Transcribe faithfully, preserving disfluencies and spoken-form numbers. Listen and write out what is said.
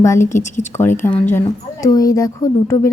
বালি কিচকিচ করে কেমন যেন। তো এই দেখো দুটো।